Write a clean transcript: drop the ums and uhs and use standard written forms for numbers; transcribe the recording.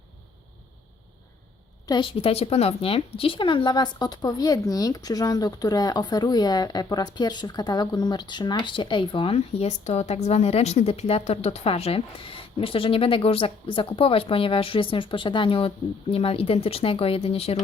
Cześć, witajcie ponownie. Dzisiaj mam dla Was odpowiednik przyrządu, które oferuję po raz pierwszy w katalogu numer 13 Avon. Jest to tak zwany ręczny depilator do twarzy. Myślę, że nie będę go już zakupować, ponieważ jestem już w posiadaniu niemal identycznego, jedynie się